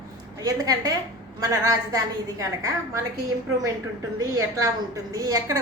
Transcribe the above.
ఎందుకంటే మన రాజధాని ఇది కనుక మనకి ఇంప్రూవ్మెంట్ ఉంటుంది, ఎట్లా ఉంటుంది, ఎక్కడ.